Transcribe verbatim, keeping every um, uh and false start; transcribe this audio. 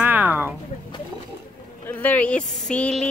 Wow. There is sili.